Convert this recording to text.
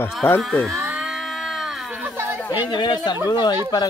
Bastante. Ey, de veras, saludos ahí para